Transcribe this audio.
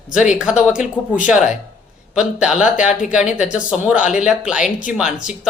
जर एखादा वकील खूप हुशार आहे, पण त्याला त्या ठिकाणी त्याच्या समोर आलेल्या क्लायंटची मानसिकता.